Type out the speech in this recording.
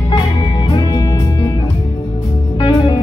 (no speech)